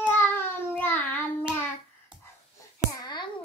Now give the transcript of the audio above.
Ram Ram Ram.